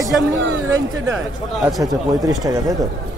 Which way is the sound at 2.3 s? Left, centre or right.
Centre.